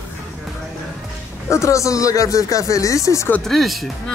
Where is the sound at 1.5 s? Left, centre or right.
Left.